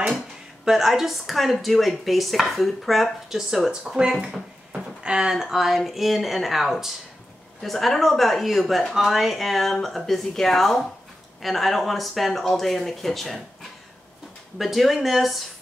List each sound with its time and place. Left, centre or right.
0.7 s a woman's voice: centre
5.3 s a woman's voice: centre